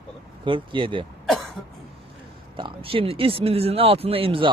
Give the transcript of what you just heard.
47. Tamam. Şimdi isminizin altına imza.